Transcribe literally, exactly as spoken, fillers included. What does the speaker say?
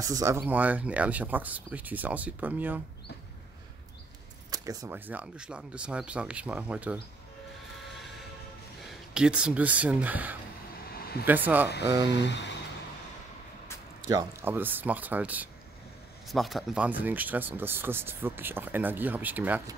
Das ist einfach mal ein ehrlicher Praxisbericht, wie es aussieht bei mir. Gestern war ich sehr angeschlagen, deshalb sage ich mal, heute geht's ein bisschen besser. Ähm, ja, aber das macht halt, das macht halt einen wahnsinnigen Stress und das frisst wirklich auch Energie, habe ich gemerkt.